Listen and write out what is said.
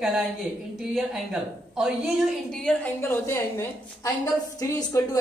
कहलाएंगे, interior angle. और ये जो इंटीरियर एंगल होते हैं इनमें angle 3 equal to.